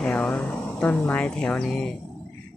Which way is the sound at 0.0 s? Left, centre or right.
Centre.